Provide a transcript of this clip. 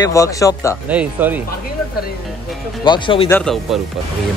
Workshop था, नहीं sorry, workshop इधर था, ऊपर ऊपर। ये।